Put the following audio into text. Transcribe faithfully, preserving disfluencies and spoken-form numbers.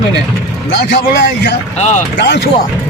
গাঁও চাবলৈ আহিছা? অ। গাঁও চোৱা।